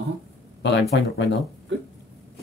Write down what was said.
But I'm fine right now. Good.